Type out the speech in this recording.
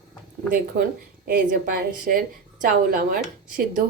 দেখুন, এই যে পায়েসের চাউল আমার সিদ্ধ।